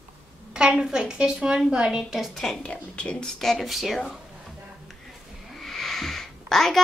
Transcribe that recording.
Kind of like this one, but it does 10 damage instead of 0. Bye guys.